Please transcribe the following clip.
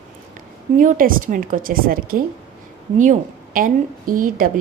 New టెస్ట్మెంట్కి వచ్చేసరికి new NEW.